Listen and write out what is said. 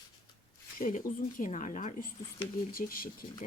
Şöyle uzun kenarlar üst üste gelecek şekilde.